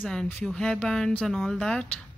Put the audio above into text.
And few hairbands and all that.